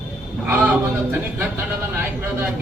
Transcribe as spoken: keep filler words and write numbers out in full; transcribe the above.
ಆ ಒಂದು ತನಿಖಾ ತಂಡದ ನಾಯಕರಾದ.